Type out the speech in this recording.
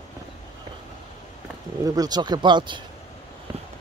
We will talk about.